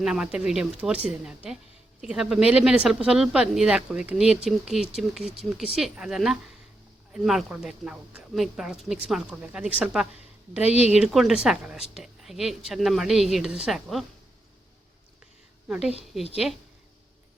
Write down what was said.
ನಾನು ಮತ್ತೆ ವೀಡಿಯೋ ತೋರಿಸಿದ್ದೇನೆ. ಮತ್ತೆ ಇದಕ್ಕೆ ಸ್ವಲ್ಪ ಮೇಲೆ ಮೇಲೆ ಸ್ವಲ್ಪ ಸ್ವಲ್ಪ ಇದು ಹಾಕ್ಕೋಬೇಕು. ನೀರು ಚಿಮ್ಕಿ ಚಿಮ್ಕಿಸಿ ಚಿಮ್ಕಿಸಿ ಅದನ್ನು ಇದು ಮಾಡ್ಕೊಳ್ಬೇಕು ನಾವು, ಮಿಕ್ಸ್ ಮಾಡ್ಕೊಳ್ಬೇಕು. ಅದಕ್ಕೆ ಸ್ವಲ್ಪ ಡ್ರೈಯಿಗೆ ಹಿಡ್ಕೊಂಡ್ರೆ ಸಾಕು ಅಷ್ಟೇ. ಹಾಗೆ ಚೆಂದ ಮಾಡಿ ಹೀಗೆ ಹಿಡಿದ್ರೆ ಸಾಕು ನೋಡಿ ಹೀಗೆ.